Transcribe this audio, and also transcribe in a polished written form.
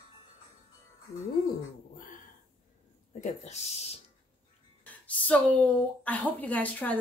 Ooh, look at this. So I hope you guys try